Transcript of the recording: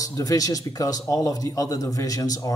Divisions because all of the other divisions are